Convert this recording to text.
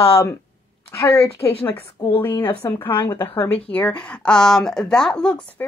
Higher education, like schooling of some kind with the Hermit here. That looks